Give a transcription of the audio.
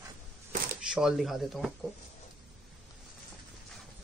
Shawl दिखा देता हूँ आपको।